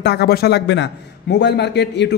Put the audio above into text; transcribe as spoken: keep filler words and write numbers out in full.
টাকা পয়সা লাগবে না। Mobile market YouTube.